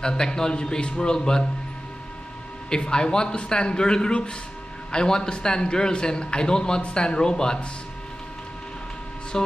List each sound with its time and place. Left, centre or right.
0.0 s a man's voice: centre
2.7 s a man's voice: left
9.3 s music: centre